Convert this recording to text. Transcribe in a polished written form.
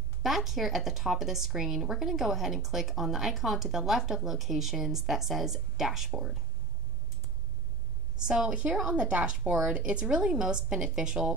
Back here at the top of the screen, we're going to go ahead and click on the icon to the left of locations that says Dashboard. So here on the dashboard, it's really most beneficial